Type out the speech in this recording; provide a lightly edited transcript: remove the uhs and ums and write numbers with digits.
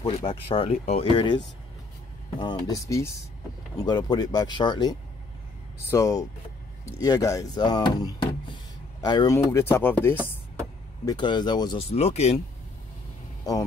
Put it back shortly. Oh, here it is. This piece, I'm gonna put it back shortly. So yeah, guys, I removed the top of this because I was just looking. Oh.